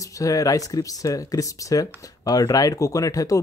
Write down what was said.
है, rice crisps है, dried coconut है, तो।